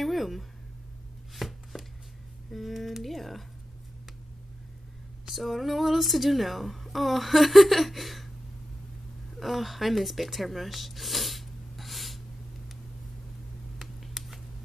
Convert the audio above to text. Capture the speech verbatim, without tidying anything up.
Room. And yeah. So I don't know what else to do now. Oh. Oh, I miss Big Time Rush.